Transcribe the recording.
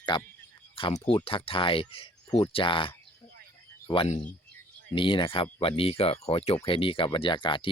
กับคำพูดทักทายพูดจา วัน นี้นะครับ วันนี้ก็ขอจบแค่นี้กับบรรยากาศที่